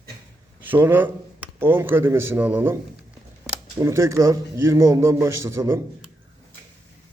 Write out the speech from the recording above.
Sonra ohm kademesini alalım. Bunu tekrar 20 ohm'dan başlatalım.